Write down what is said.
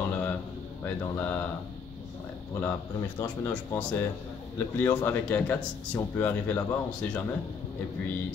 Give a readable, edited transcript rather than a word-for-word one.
Ouais, pour la première tranche maintenant, je pense que le playoff avec Cats, si on peut arriver là-bas, on ne sait jamais. Et puis.